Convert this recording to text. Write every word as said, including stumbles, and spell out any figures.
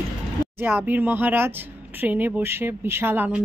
যে আবির মহারাজ ট্রেনে বসে বিশাল আনন্দ।